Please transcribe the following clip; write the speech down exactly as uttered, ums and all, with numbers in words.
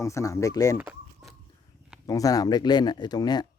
ตรงสนามเด็กเล่น ตรงสนามเด็กเล่นอ่ะไอ้ตรงเนี้ย